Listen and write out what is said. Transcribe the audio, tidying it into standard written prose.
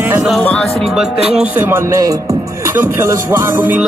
Animosity, but they won't say my name. Them killers rock with me.